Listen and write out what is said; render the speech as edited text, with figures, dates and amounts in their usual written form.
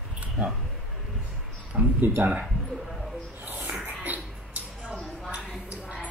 Rồi. Chấm tiêu chanh này.